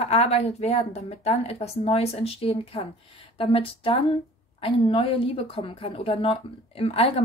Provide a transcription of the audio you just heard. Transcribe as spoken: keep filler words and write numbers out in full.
Verarbeitet werden, damit dann etwas Neues entstehen kann, damit dann eine neue Liebe kommen kann oder neu, im Allgemeinen.